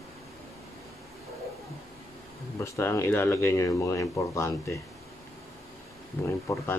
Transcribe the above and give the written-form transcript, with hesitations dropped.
Basta ang ilalagay nyo yung mga importante. Mga importante.